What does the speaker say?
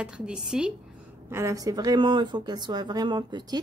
D'ici. Alors c'est vraiment, il faut qu'elle soit vraiment petite.